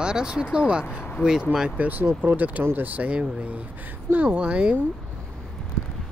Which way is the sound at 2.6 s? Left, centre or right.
Right.